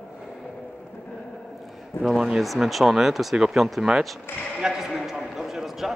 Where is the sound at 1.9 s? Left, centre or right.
Left.